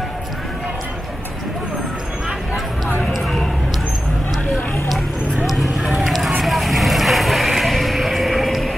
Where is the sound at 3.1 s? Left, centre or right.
Centre.